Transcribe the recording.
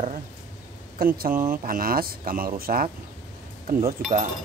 Kenceng, panas, gampang rusak. Kendor juga.